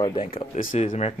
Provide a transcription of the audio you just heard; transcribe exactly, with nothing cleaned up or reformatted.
Danko. This is American.